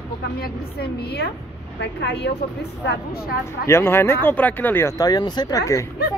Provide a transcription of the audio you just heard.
Porque a minha glicemia vai cair, eu vou precisar de um chá pra E ela não vai nem comprar aquilo ali, ó. Tá? E eu não sei pra quê.